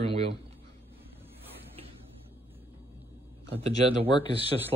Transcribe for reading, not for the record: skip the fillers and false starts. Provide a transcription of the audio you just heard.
Wheel. But the work is just